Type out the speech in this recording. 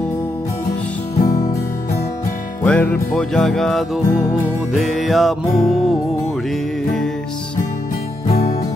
Cuerpo llagado de amores.